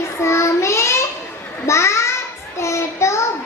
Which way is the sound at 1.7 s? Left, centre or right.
Left.